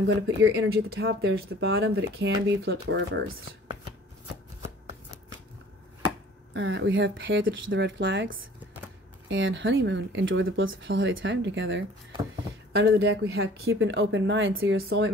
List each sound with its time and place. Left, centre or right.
0.4 s speech: right
6.5 s speech: right
13.3 s speech: right